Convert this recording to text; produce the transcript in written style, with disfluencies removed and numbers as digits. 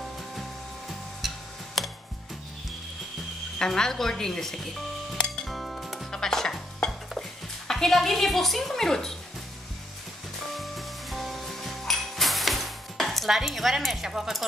Tá mais gordinho esse aqui. Só baixar. Aquele ali levou 5 minutos. Larinha, agora mexe. A avó vai